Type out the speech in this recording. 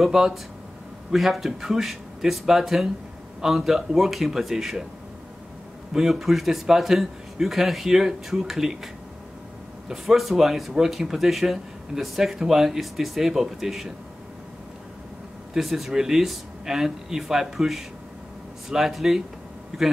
Robot, we have to push this button on the working position. When you push this button, you can hear two clicks. The first one is working position and the second one is disable position. This is release, and if I push slightly, you can